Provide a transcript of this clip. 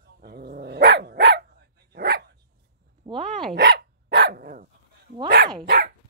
Why? Why?